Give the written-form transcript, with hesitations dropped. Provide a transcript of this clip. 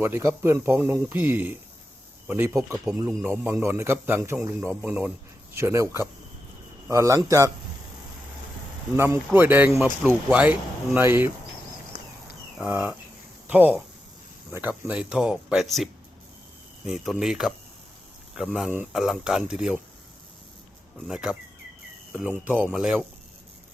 วัสดีครับเพื่อนพ้องน้องพี่ วันนี้พบกับผมลุงหนอมบางนอนนะครับทางช่องลุงหนอมบางนอน Channel ครับ หลังจาก นำกล้วยแดงมาปลูกไว้ใน ท่อ นะครับในท่อ 80 นี่ต้นนี้ครับ กำลังอลังการทีเดียว นะครับ เป็นลงท่อมาแล้ว